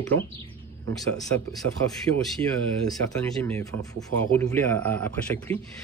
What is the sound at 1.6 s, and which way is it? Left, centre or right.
Speech, right.